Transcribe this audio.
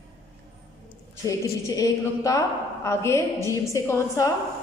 छे के नीचे एक नुक्ता, आगे जीम से कौन सा?